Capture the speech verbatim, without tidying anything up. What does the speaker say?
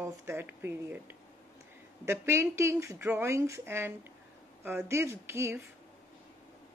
Of that period. The paintings, drawings and uh, this give.